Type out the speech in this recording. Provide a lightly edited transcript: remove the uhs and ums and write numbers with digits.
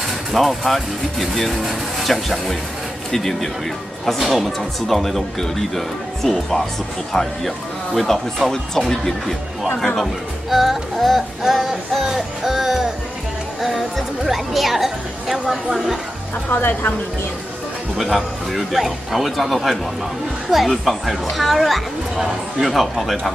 然后它有一点点酱香味，一点点而已。它是跟我们常吃到那种蛤蜊的做法是不太一样的，味道会稍微重一点点。哇，开动了。这怎么软掉了？掉光光了。它泡在汤里面。会不会烫？可能有点哦。它会炸到太软吗？会。是不是放太软？超软。哦，因为它有泡在汤。